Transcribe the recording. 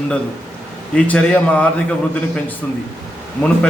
ఉండదు. ఈ చర్య మా ఆర్థిక వృద్ధిని పెంచుతుంది. మునుపె.